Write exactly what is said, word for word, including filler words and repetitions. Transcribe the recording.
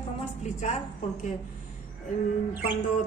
Cómo explicar, porque cuando